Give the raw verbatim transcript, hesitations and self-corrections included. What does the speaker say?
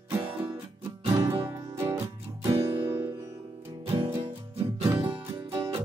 (no speech)